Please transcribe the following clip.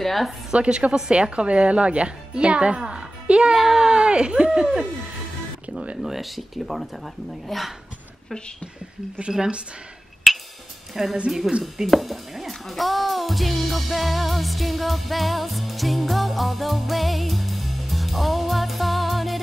Så dere skal få se hva vi lager, tenkte jeg. Yay! Ok, nå er jeg skikkelig barne-TV her, men det er greit. Ja. Først og fremst. Jeg vet nesten ikke hvor jeg skal begynne engang, jeg. Ok. Oh, jingle bells, jingle bells, jingle all the way. Oh, what fun it